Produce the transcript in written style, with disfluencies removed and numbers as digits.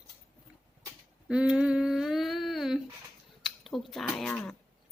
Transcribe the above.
ถูกใจอ่ะ